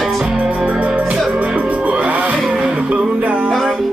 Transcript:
6, 7, 8, 9.